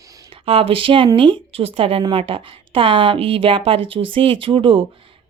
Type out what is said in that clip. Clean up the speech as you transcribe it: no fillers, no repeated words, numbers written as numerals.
ఆ విషయాన్ని చూస్తాడనమాట. ఈ వ్యాపారి చూసి, చూడు.